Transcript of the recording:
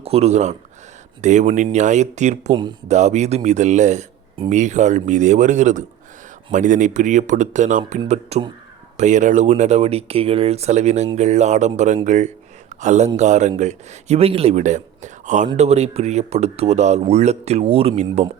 கூறுகிறான். தேவனின் நியாய தீர்ப்பும் தாவீது மீதல்ல, மீகாள் மீதே வருகிறது. மனிதனை பிரியப்படுத்த நாம் பின்பற்றும் பெயரளவு நடவடிக்கைகள், செலவினங்கள், ஆடம்பரங்கள், அலங்காரங்கள் இவைகளை விட ஆண்டவரை பிரியப்படுத்துவதால் உள்ளத்தில் ஊறும் இன்பம்.